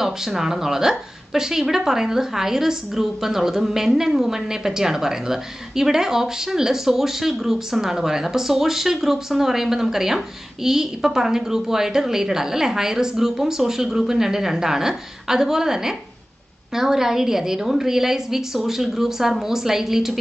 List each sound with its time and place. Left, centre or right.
0.0 s speech: centre